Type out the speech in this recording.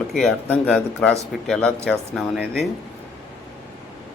అర్థం కాదు cross fit ఎలా చేస్తున్నాం అనేది.